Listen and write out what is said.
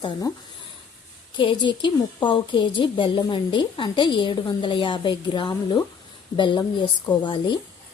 కేజీకి 3/4 కేజీ బెల్లం అండి, అంటే 750 గ్రాములు బెల్లం వేసుకోవాలి.